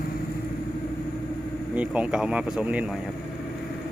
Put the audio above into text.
มีของเก่ามาผสมนิดหน่อยครับ